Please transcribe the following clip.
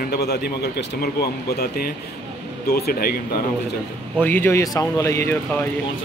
घंटा बताती है, मगर कस्टमर को हम बताते हैं 2 से 2.5 घंटा आराम से चलते हैं। और ये जो ये साउंड वाला ये जो रखा हुआ है ये?